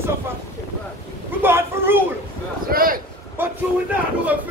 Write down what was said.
Suffer. We born for rule. Right. But you will not know.